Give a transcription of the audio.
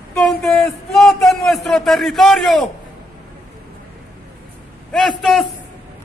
Donde explotan nuestro territorio. Estos.